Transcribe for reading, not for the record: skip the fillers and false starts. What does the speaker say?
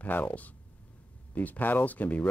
paddles. These paddles can be